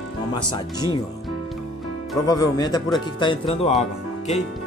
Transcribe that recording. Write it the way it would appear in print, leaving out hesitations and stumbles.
Um amassadinho, ó. Provavelmente é por aqui que tá entrando água, ok?